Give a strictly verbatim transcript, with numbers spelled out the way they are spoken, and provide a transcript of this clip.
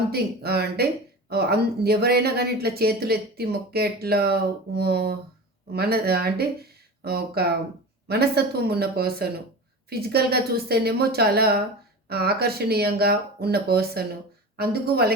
Something అంటే ఎవరైనా కానీ ఇట్లా చేతులు ఎత్తి మొక్కేట్లా మన అంటే ఒక మనస్తత్వం ఉన్న పర్సను. ఫిజికల్గా చూస్తేనేమో చాలా ఆకర్షణీయంగా ఉన్న పర్సను. అందుకు వాళ్ళకి.